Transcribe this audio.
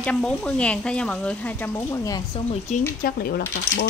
240.000 thôi nha mọi người, 240.000, số 19, chất liệu là carbon.